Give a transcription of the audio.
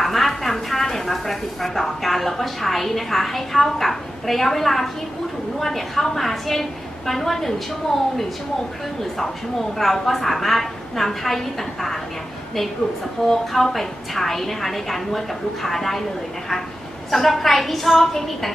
ามารถนำท่าเนี่ยมาประติดประต่อกันแล้วก็ใช้นะคะให้เข้ากับระยะเวลาที่ผู้ถูกนวดเนี่ยเข้ามาเช่น มานวด 1 ชั่วโมง 1 ชั่วโมงครึ่งหรือ 2 ชั่วโมง เราก็สามารถนำท่ายืดต่างๆเนี่ยในกลุ่มสะโพกเข้าไปใช้นะคะในการนวดกับลูกค้าได้เลยนะคะสำหรับใครที่ชอบเทคนิค